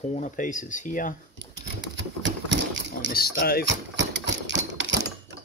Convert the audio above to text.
Corner pieces here on this stove.